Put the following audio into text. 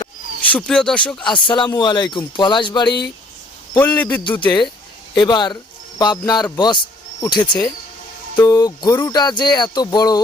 সুপ্রিয় দর্শক, আসসালামু আলাইকুম। পলাশবাড়ি পল্লী বিদ্যুতে এবার পাবনার বস উঠেছে। তো গরুটা যে এত বড়।